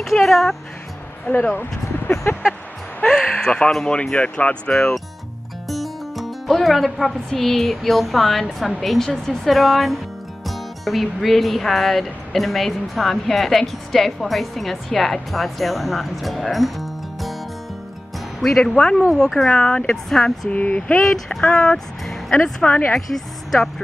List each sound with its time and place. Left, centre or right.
0.0 s music: centre
1.2 s speech: left
1.6 s speech: left
3.1 s speech: centre
5.7 s speech: centre
18.4 s speech: centre
19.5 s speech: centre
20.1 s speech: centre
20.4 s speech: left
21.0 s speech: centre
22.9 s a woman's voice: centre